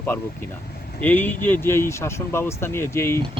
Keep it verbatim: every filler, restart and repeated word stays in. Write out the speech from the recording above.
পারবো কিনা। এই যে যেই শাসন ব্যবস্থা নিয়ে যেই।